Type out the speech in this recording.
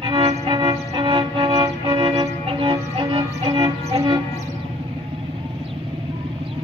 (no speech)